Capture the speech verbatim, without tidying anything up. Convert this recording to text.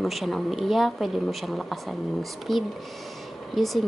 Mo siya na umiiyak, pwede mo siyang lakasan yung speed using.